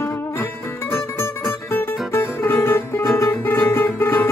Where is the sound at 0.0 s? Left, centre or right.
Left.